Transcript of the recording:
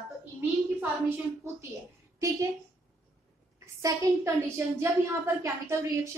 तो इमीन की फॉर्मेशन होती है, ठीक है। सेकंड कंडीशन, जब यहाँ पर केमिकल रिएक्शन